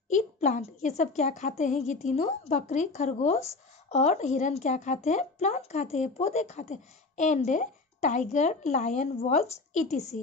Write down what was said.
Eat plant. ये सब क्या खाते हैं? ये तीनों बकरी, खरगोश और हिरन क्या खाते हैं? प्लांट खाते हैं, पौधे खाते हैं। And tiger, lion, wolves, etc.